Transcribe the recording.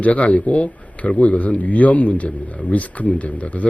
문제가 아니고 결국 이것은 위험 문제입니다. 리스크 문제입니다. 그래서